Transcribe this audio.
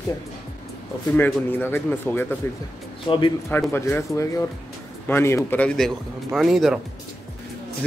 और फिर मेरे को नींद आ गई तो मैं सो गया था फिर से। सो अभी 9:30 बज रहे हैं सुबह के और मानी ऊपर अभी देखो, मानी इधर आओ।